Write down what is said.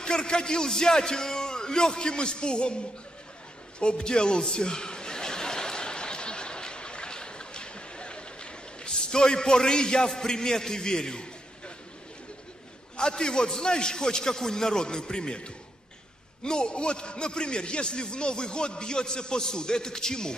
Крокодил зять легким испугом обделался. С той поры я в приметы верю. А ты вот знаешь хоть какую-нибудь народную примету? Ну, вот, например, если в Новый год бьется посуда, это к чему?